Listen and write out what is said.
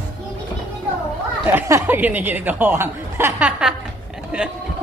Gini-gini doang. Gini-gini doang.